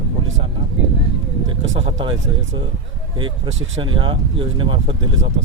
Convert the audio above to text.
पोलिसांना ते कसं हाताळायचं याचं हे एक प्रशिक्षण या योजनेमार्फत दिले जात असतं.